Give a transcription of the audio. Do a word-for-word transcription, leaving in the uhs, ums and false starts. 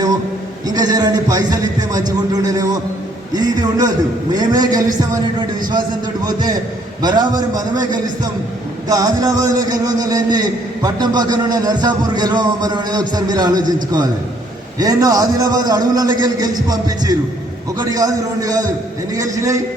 ఇంకా జరని పైసలు ఇస్తే మంచిగా ఉంటుండేనేమో, ఇది ఉండొద్దు. మేమే గెలుస్తామనేటువంటి విశ్వాసంతో పోతే బరాబరి మనమే గెలుస్తాం. ఇంకా ఆదిలాబాద్లో గెలవంగా లేని పట్నం పక్కన ఉన్న నర్సాపూర్ గెలవమా మనం అనేది ఒకసారి మీరు ఆలోచించుకోవాలి. ఎన్నో ఆదిలాబాద్ అడవులలోకి వెళ్ళి గెలిచి పంపించారు. ఒకటి కాదు, రెండు కాదు, ఎన్ని గెలిచినాయి?